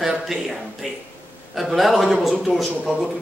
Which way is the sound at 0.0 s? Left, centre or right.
Centre.